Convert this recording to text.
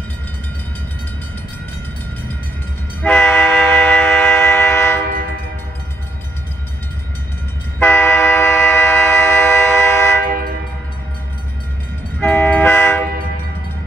(no speech)